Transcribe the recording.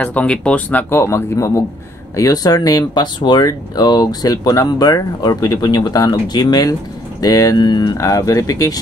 Sa atong gi-post nako, maghimo mo username, password og cellphone number or pwede po niyo butangan og Gmail, then verification.